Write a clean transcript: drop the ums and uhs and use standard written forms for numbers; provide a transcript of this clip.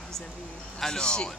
Vous avez affiché. Alors,